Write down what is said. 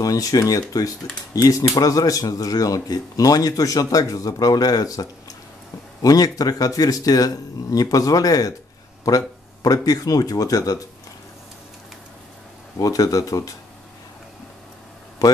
Ничего нет, то есть есть непрозрачность зажигалки, но они точно так же заправляются. У некоторых отверстия не позволяет пропихнуть вот этот вот.